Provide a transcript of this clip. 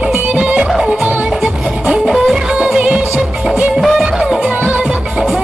രോമാഞ്ചം, എന്തൊരാവേശം, എന്തൊരാഹ്ലാദം.